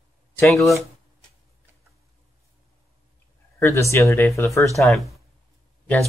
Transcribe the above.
Tangela. Heard this the other day for the first time. You guys